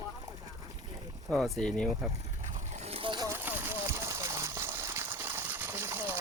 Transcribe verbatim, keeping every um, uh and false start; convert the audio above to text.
ท่อสี่นิ้วครับ บ่พอเอาพอมาเป็น เป็นท่อ